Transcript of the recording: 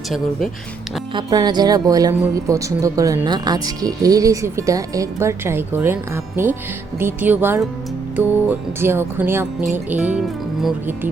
ইচ্ছা করবে। আপনারা যারা ব্রয়লার মুরগি পছন্দ করেন না, আজকে এই রেসিপিটা একবার ট্রাই করেন, আপনি দ্বিতীয়বার তো যখনই আপনি এই মুরগিটি